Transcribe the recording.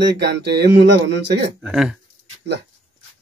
घान्टे मुला भन्नुहुन्छ क्या। ल।